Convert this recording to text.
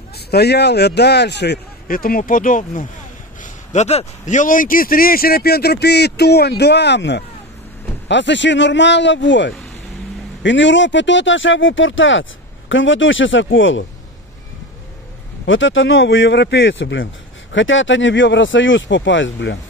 Стоял я дальше и тому подобное. Da, da, el a închis trecerea pentru pietoni, doamnă. Asta și normal la voi? În Europa tot așa vă portați când vă duceți acolo. Вот это новые европейцы, блин. Хотят они в Евросоюз попасть, блин.